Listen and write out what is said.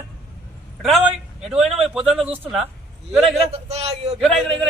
రాబోయ్, ఎటు పోయినా పోయి పొద్దున్న చూస్తున్నా. ఇగరా, ఇగరా. ఇగరా, ఇగరా, ఇగరా.